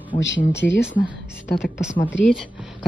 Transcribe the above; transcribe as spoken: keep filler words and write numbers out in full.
Очень интересно всегда так посмотреть.